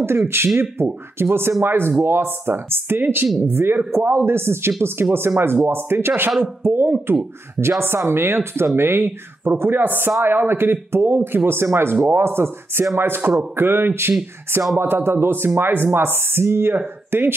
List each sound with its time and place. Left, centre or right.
0.0 s speech: right